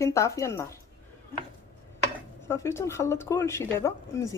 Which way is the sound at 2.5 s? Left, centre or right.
Centre.